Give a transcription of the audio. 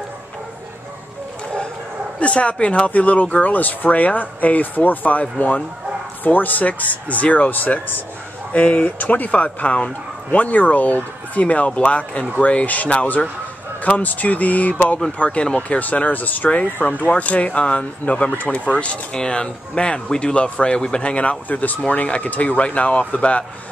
This happy and healthy little girl is Freya, A4514606, a 25-pound, 1-year-old female black and gray schnauzer. Comes to the Baldwin Park Animal Care Center as a stray from Duarte on November 21st, and man, we do love Freya. We've been hanging out with her this morning. I can tell you right now off the bat,